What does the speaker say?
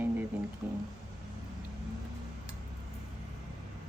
దీనికి.